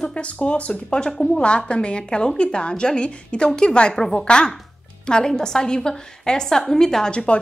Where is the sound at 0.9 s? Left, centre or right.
Left.